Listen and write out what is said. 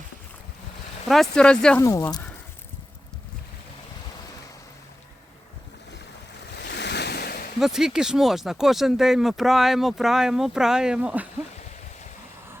Растю роздягнула. Бо скільки ж можна? Кожен день ми праємо, праємо, праємо.